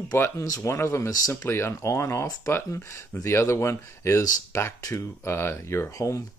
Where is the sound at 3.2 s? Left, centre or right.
Left.